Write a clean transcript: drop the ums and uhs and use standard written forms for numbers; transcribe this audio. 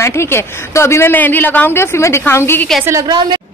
ठीक है। तो अभी मैं मेहंदी लगाऊंगी और फिर मैं दिखाऊंगी कि कैसे लग रहा है।